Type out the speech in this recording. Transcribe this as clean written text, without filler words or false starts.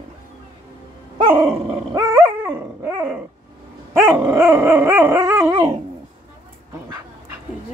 (no speech)